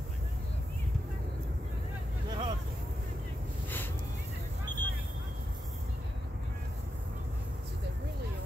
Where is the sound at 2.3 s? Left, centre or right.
Centre.